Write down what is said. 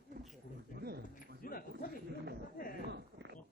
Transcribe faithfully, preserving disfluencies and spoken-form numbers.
유나, 어차피 이건 똑같아.